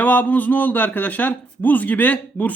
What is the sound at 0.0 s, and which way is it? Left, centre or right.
A man's voice, left.